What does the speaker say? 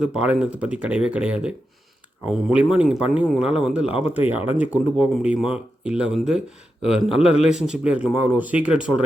பாலினத்தை பற்றி கிடையவே கிடையாது. அவங்க மூலிமா நீங்கள் பண்ணி உங்களால் வந்து லாபத்தை அடைஞ்சு கொண்டு போக முடியுமா, இல்லை வந்து நல்ல ரிலேஷன்ஷிப்லேயே இருக்கணுமா? அதில் ஒரு சீக்ரெட் சொல்கிறேன்.